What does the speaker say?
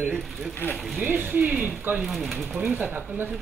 몇 분이나 계신데? 4시까지 하면 본행사 다 끝났을.